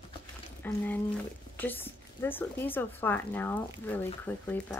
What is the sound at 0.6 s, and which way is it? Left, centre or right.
Speech, centre.